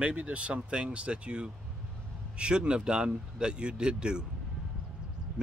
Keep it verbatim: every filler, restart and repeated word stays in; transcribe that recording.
Maybe there's some things that you shouldn't have done that you did do.